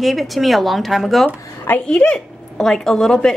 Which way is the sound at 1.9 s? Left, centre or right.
Centre.